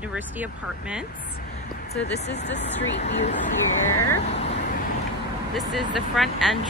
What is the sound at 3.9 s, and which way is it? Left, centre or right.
Speech, left.